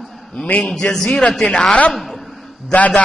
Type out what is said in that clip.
من جزیرة العرب، دا د.